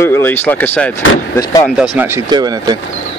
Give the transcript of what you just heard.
Boot release, like I said, this button doesn't actually do anything.